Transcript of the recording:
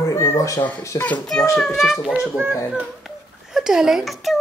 It will wash off. It's just a washable pen. Oh, darling.